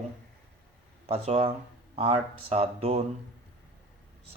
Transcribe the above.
पाचवा 872.